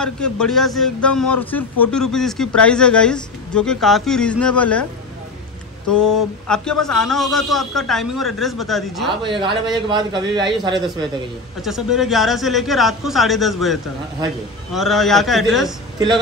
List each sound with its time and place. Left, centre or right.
0.0 s a man's voice: centre
5.9 s a man's voice: centre
9.2 s a man's voice: centre
11.6 s a man's voice: centre